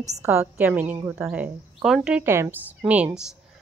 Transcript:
का क्या मीनिंग होता है? Contretemps means.